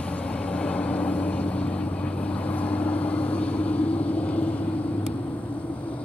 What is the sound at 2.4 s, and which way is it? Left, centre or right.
Vehicle, left.